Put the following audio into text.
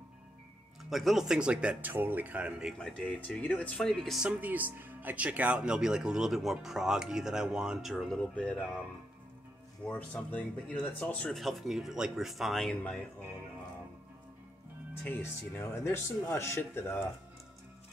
Like little things like that totally kind of make my day too. You know, it's funny because some of these I check out and they'll be like a little bit more proggy than I want, or a little bit more of something. But you know, that's all sort of helping me like refine my own taste, you know. And there's some shit that